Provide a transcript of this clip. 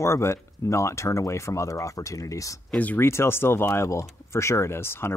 But not turn away from other opportunities. Is retail still viable? For sure it is, 100%.